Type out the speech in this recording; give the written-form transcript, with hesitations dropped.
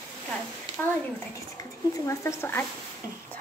Guys, all I do is I just continue to my stuff, so I.